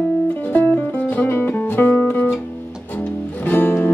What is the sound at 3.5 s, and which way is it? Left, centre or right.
Music, left.